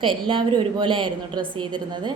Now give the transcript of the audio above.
എല്ലാവരും ഒരുപോലെ ആയിരുന്നു ഡ്രസ്സ് ചെയ്തിരുന്നത്.